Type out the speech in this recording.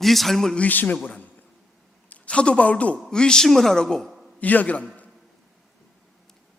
네 삶을 의심해 보라는 거예요. 사도 바울도 의심을 하라고 이야기를 합니다.